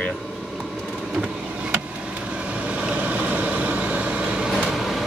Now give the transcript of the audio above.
Area.